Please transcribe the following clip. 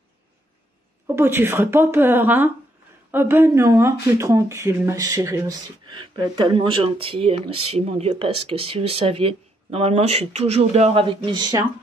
Oh bah tu ferais pas peur, hein? Ah ben non, hein, plus tranquille, ma chérie aussi. Elle est tellement gentille, elle aussi, mon Dieu, parce que si vous saviez, normalement je suis toujours dehors avec mes chiens.